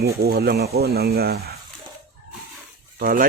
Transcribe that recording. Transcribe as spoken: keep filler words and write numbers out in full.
Kumukuha lang ako ng uh, palay.